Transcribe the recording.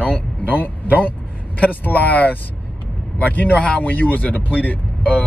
Don't pedestalize. Like, you know how when you was a depleted